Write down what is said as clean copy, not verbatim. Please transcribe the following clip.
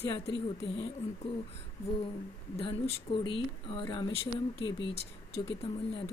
यात्री होते हैं उनको वो धनुषकोडी और रामेश्वरम के बीच, जो कि तमिलनाडु।